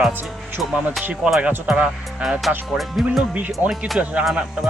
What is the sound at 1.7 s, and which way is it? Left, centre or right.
Speech, right.